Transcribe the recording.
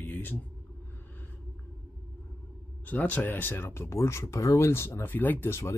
Using. So that's how I set up the boards for Powerwheels, and if you like this video,